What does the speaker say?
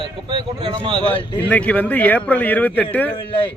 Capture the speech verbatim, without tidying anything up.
குப்பையை கொட்டுற இடமா அது? இன்னைக்கு வந்து ஏப்ரல் இருபத்தெட்டு. எடுக்கவில்லை.